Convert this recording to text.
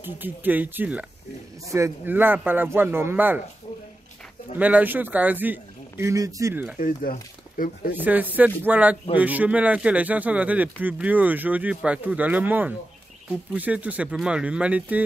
Qui est utile. C'est là par la voie normale. Mais la chose quasi inutile, c'est cette voie-là, le chemin-là que les gens sont en train de publier aujourd'hui partout dans le monde pour pousser tout simplement l'humanité.